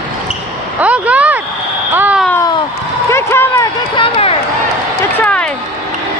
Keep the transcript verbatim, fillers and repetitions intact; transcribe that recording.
Oh, good! Oh, good cover, good cover. Good try.